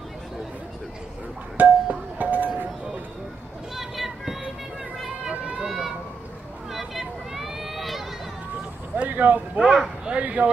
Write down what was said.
There you go, boy. There you go.